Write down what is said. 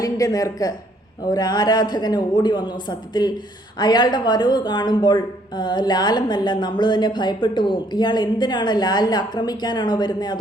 ലാലിന്റെ നേർക്ക് ഒരാരാധകന് ഓടി വന്നു. സത്യത്തിൽ അയാളുടെ വരവ് കാണുമ്പോൾ ലാലെന്നല്ല, നമ്മൾ തന്നെ ഭയപ്പെട്ടു പോകും. ഇയാൾ എന്തിനാണ് ലാലിനെ ആക്രമിക്കാനാണോ വരുന്നത്, അതോ